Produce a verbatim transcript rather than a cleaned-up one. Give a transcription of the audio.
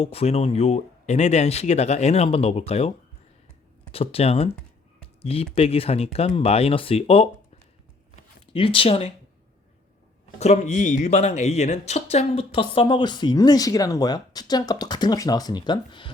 구해놓은 요 n에 대한 식에다가 n을 한번 넣어볼까요? 첫째 항은 이 빼기 사니까 마이너스 이. 어? 일치하네. 그럼 이 일반항 에이엔은 첫째 항부터 써먹을 수 있는 식이라는 거야. 첫째 항 값도 같은 값이 나왔으니까.